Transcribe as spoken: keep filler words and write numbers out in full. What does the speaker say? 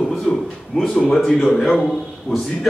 Músò músò wọn ti dọ̀rẹ́ o, kò síjà.